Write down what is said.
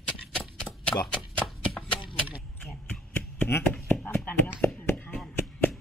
บ่ บ่ให้ละเอียด พร้อมกันแล้ว